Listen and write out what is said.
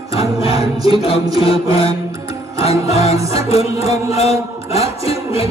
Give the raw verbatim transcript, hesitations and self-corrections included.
Hàng ngàn chiến công chưa quen, hàng vạn sát quân vong lâu đã chứng minh.